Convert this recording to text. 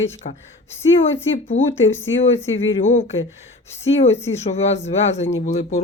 Всі оці пути, всі оці вірьовки, всі оці, що у вас зв'язані були по.